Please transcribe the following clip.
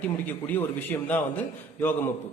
முடிக்கக்கூடிய ஒரு விஷயம் தான் வந்து யோகமப்பு.